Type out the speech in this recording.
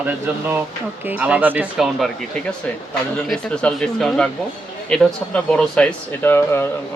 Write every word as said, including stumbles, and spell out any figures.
তাদের জন্য ওকে আলাদা ডিসকাউন্ট আর কি, ঠিক আছে? তাদের জন্য স্পেশাল ডিসকাউন্ট রাখবো। এটা হচ্ছে আপনার বড় সাইজ, এটা।